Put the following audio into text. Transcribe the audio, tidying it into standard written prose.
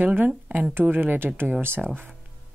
Children and 2 related to yourself.